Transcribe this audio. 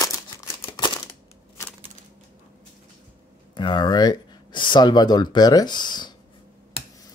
All right. Salvador Perez.